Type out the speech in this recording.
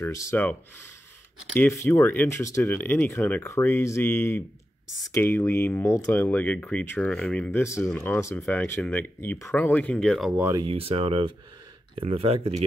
So, if you are interested in any kind of crazy, scaly, multi-legged creature, I mean, this is an awesome faction that you probably can get a lot of use out of. And the fact that you